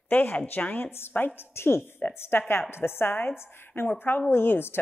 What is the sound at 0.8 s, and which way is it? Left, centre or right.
A woman's voice, left.